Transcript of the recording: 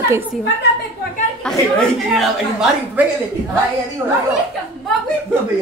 Que sí. Ay, el Mario, pégale. Ajá, ella dijo, la yo.